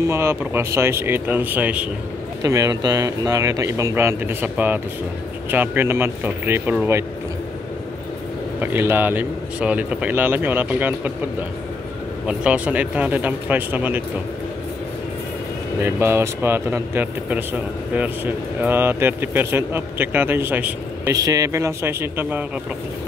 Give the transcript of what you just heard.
Mga kaprok, size 8 ang size niya. Ito meron tayong nakita ibang branded na sapatos. Oh. Champion naman to, triple white to. Pang ilalim, solid to pang ilalim niya, wala pang gaano pudpud ah. 1,800 ang price naman ito. May bawas pa ito ng 30% off. Check natin yung size. Size 7 lang size nito mga kaprok.